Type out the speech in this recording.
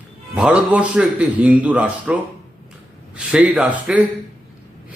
ভারতবর্ষ একটি হিন্দু রাষ্ট্র, সেই রাষ্ট্রে।